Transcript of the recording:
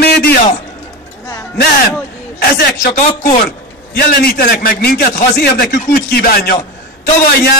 Média? Nem. Ezek csak akkor jelenítenek meg minket, ha az érdekük úgy kívánja. Tavaly nyáron